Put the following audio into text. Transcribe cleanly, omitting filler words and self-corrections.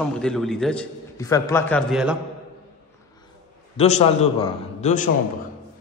Chambre ديال الوليدات اللي فيها البلاكار ديالها، deux salles de bain، deux chambres.